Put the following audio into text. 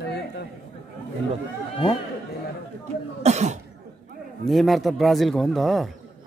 Neymar त ब्राजिलको हो नि त।